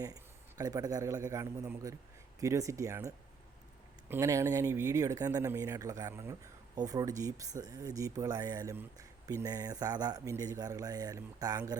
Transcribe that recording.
കളിപ്പാട്ട കാറുകളൊക്കെ കാണുമ്പോൾ നമുക്കൊരു ക്യൂരിയോസിറ്റിയാണ്. അങ്ങനെയാണ് ഞാൻ ഈ വീഡിയോ എടുക്കാൻ തന്നെ മെയിനായിട്ടുള്ള കാരണങ്ങൾ. ഓഫ് റോഡ് ജീപ്പുകളായാലും പിന്നെ സാധാ വിൻറ്റേജ് കാറുകളായാലും ടാങ്കർ.